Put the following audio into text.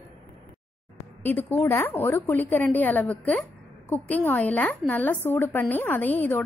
இது கூட ஒரு குழிக்கரண்டி அளவுக்கு குக்கிங் ஆயிலை நல்லா சூடு பண்ணி அதையும் இதோட